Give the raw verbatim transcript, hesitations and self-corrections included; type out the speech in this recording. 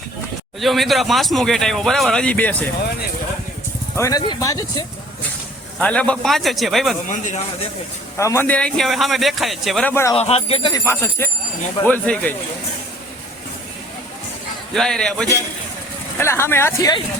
જો મિત્રો, પાંચમો ગેટ આવ્યો, બરાબર? હજી બે છે. હવે નથી, પાંચ જ છે. હા, લગભગ પાંચ જ છે ભાઈ. મંદિર આમાં દેખાય છે. હા, મંદિર અહીંથી હવે સામે દેખાય જ છે, બરાબર? હવે હાથ ગેટ નથી, પાંચ જ છે. ભૂલ થઈ ગઈ. જોઈ રહ્યા બજાર. એટલે સામે હાથી આવી.